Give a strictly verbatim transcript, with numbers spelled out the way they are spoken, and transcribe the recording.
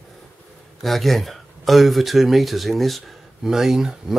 Now again, over two meters in this main